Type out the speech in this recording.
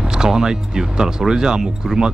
使わないって言ったら、それじゃあもう車。